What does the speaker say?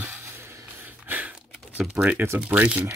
It's a breaking.